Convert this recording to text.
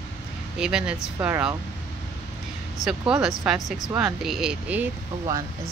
Even it's feral. So call us 561-388-10.